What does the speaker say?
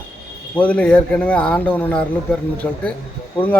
முதல்ல ஏற்கனவே ஆண்டவனோட அருள் பெறணும்னு சொல்லிட்டு.